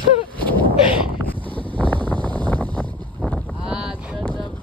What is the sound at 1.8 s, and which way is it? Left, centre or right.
Wind noise, centre.